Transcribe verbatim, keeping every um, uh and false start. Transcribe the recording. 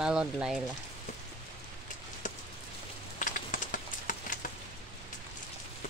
Hello, Delilah.